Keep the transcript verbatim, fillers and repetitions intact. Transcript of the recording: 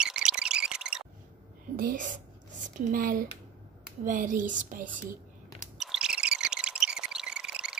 This smell very spicy.